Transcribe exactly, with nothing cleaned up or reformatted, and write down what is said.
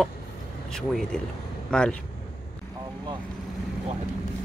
شوية ديال مال. الله واحد.